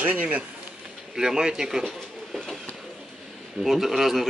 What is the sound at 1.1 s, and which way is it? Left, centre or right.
Speech, centre.